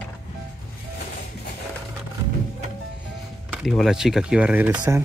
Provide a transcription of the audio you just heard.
Dijo la chica que iba a regresar.